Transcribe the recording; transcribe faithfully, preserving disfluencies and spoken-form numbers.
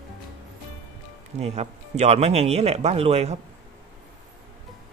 นี่ครับหยอดมันอย่างนี้แหละบ้านรวยครับ